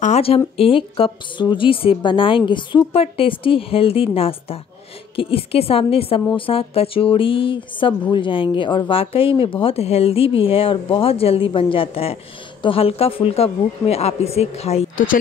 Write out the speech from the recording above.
आज हम एक कप सूजी से बनाएंगे super tasty healthy नाश्ता कि इसके सामने समोसा, कचौड़ी सब भूल जाएंगे और वाकई में बहुत हेल्दी भी है और बहुत जल्दी बन जाता है। तो हल्का फुल्का भूख में आप इसे खाइए। तो चलिए।